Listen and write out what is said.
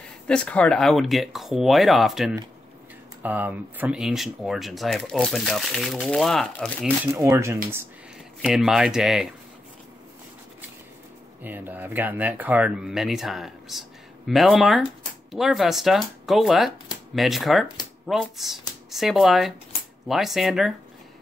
This card I would get quite often from Ancient Origins. I have opened up a lot of Ancient Origins in my day. And I've gotten that card many times. Malamar, Larvesta, Golett, Magikarp, Ralts, Sableye, Lysander,